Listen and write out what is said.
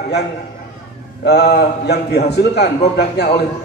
Yang dihasilkan produknya oleh.